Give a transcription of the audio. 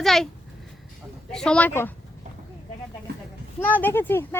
যাই, সময় কর না, দেখেছি।